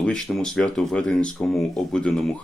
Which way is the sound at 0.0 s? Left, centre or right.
Centre.